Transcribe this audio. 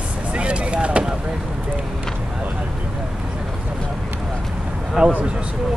Allison.